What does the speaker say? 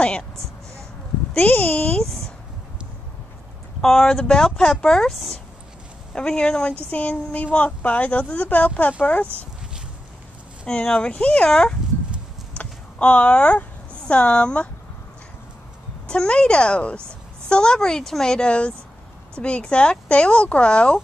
Plants. These are the bell peppers. Over here, the ones you see me walk by, those are the bell peppers. And over here are some tomatoes. Celebrity tomatoes, to be exact. They will grow.